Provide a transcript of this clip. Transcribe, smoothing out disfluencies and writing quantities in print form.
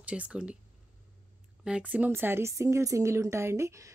చేసుకోండి. Maximum saris single single ఉంటాయండి.